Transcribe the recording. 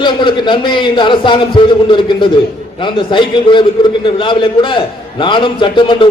உங்களுக்கு நன்மையை இந்த அரசாங்கம் செய்து கொண்டிருக்கின்றது. நான் அந்த சைக்கிள் கொடுக்கின்ற விழாவிலே கூட நானும் சட்டமன்ற